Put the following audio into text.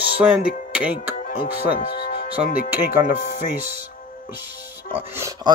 Slam the cake on the face.